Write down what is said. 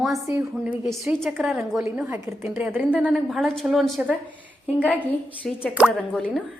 ಅಮಾವಾಸ್ಯೆ ಹುಣ್ಣಿಮೆಗೆ ಶ್ರೀಚಕ್ರ ರಂಗೋಲಿನೂ ಹಾಕಿರ್ತೀನಿ ರೀ. ಅದರಿಂದ ನನಗೆ ಬಹಳ ಚಲೋ ಅನ್ಸದ. ಹಿಂಗಾಗಿ ಶ್ರೀಚಕ್ರ ರಂಗೋಲಿನೂ.